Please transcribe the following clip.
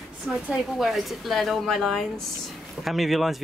It's my table where I learn all my lines. How many of your lines have